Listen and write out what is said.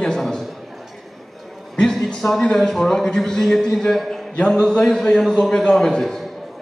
İnsanız. Biz İktisadi Dayanışma olarak gücümüzün yettiğince yanınızdayız ve yanınızda olmaya devam edeceğiz.